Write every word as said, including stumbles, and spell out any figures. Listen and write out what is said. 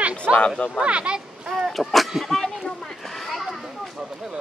ស្លាមទៅមក ចប់។